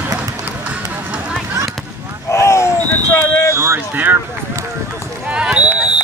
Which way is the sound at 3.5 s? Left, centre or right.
Right.